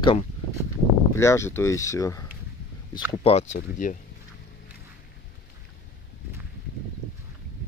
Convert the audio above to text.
Пляжи, то есть искупаться, где.